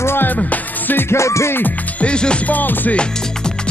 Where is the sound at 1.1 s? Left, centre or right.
Left.